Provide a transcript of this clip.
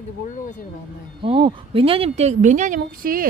근데 몰로가 제일 많아요. 매니아님 혹시.